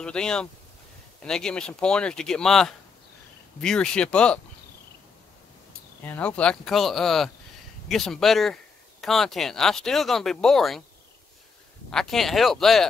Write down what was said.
With them, and they give me some pointers to get my viewership up. And hopefully I can get some better content. I'm still going to be boring. I can't help that.